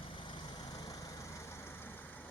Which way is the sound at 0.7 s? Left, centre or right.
Left.